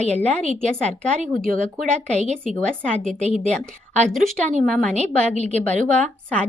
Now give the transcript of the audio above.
ಎಲ್ಲ ರೀತಿಯ ಸರ್ಕಾರಿ ಉದ್ಯೋಗ ಕೂಡ ಕೈಗೆ ಸಿಗುವ ಸಾಧ್ಯತೆ ಇದೆ. ಅದೃಷ್ಟ ನಿಮ್ಮ ಮನೆ ಬಾಗಿಲಿಗೆ ಬರುವ ಸಾಧ್ಯತೆ.